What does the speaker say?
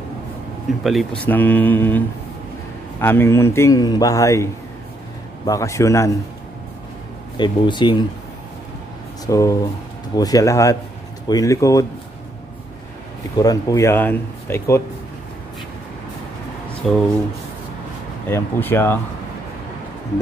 Yung palipos ng aming munting bahay, bakasyonan kay Busing. So ito po siya lahat. Ito po yung likod. Likuran po yan, paikot. So ayan po siya.